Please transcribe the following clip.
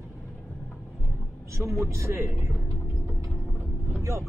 Some would say York.